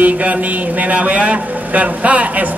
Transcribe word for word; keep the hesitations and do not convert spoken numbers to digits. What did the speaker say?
Gani Nenawea dan K S.